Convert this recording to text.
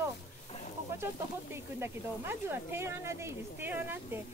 ここちょっと掘っていくんだけど、まずは点穴でいいです。点穴って。